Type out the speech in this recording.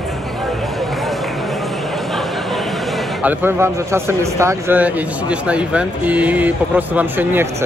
Ale powiem wam, że czasem jest tak, że jedziecie gdzieś na event i po prostu wam się nie chce.